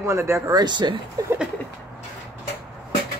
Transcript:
Want a decoration.